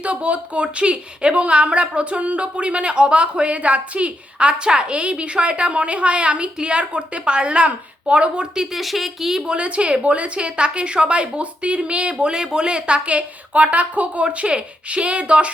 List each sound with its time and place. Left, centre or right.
0.0 s speech: right
8.8 s speech: centre
9.4 s speech: right